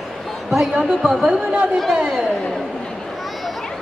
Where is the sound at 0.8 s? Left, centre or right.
Centre; by 1.8 s right.